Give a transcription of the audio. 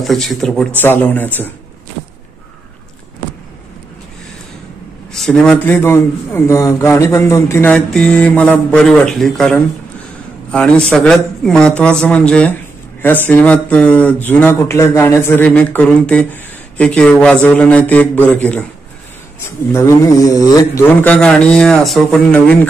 चित्रपट चालवण्याचं. सिनेमातली दोन गाणी पण दोन तीन आहेत, ती मला बरी वाटली. कारण आणि सगळ्यात महत्वाचं म्हणजे ह्या सिनेमात जुना कुठल्या गाण्याचं रिमेक करून ते एक वाजवलं नाही, ते एक बरं केलं. नवीन एक दोन का गाणी असो पण नवीन.